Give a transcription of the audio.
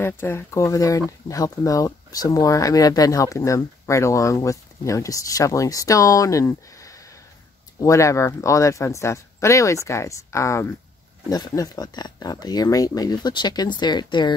I have to go over there and help them out some more. I mean, I've been helping them right along with, you know, just shoveling stone and whatever, all that fun stuff. But anyways, guys, enough about that. But here are my beautiful chickens. They're